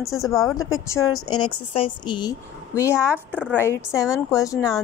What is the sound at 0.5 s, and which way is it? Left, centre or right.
Speech, left.